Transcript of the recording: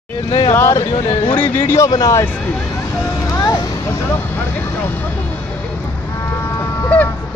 यार पूरी वीडियो बना इसकी।